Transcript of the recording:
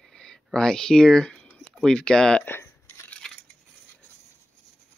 Right here, we've got